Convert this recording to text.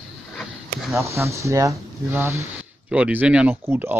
Die sind auch ganz leer, die Waben. Ja, die sehen ja noch gut aus.